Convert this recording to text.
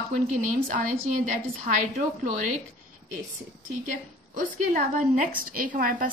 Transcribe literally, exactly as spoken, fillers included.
आपको इनके नेम्स आने चाहिए, that is hydrochloric acid, ठीक है। उसके अलावा नेक्स्ट एक हमारे पास।